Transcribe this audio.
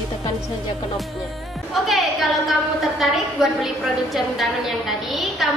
Tekan saja knopnya. Oke, kalau kamu tertarik buat beli produk jam tangan yang tadi, kamu